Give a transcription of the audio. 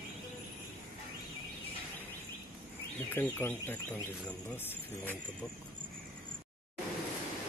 You can contact on these numbers if you want to book.